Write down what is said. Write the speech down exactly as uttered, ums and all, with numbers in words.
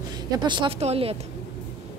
Я пошла в туалет.